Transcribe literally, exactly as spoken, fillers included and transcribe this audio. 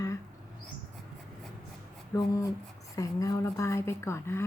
ลงแสงเงาระบายไปก่อนนะคะ